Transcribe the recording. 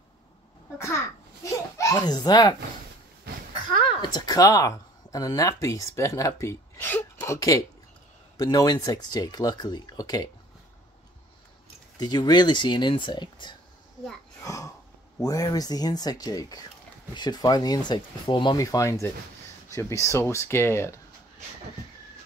A car. What is that? Car. It's a car and a nappy, spare nappy. Okay, but no insects, Jake, luckily. Okay. Did you really see an insect? Yes. Where is the insect, Jake? We should find the insect before Mummy finds it. She'll be so scared.